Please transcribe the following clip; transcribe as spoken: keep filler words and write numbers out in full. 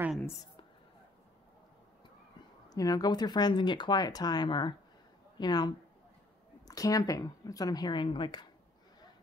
Friends. You know, go with your friends and get quiet time, or, you know, camping. That's what I'm hearing. Like,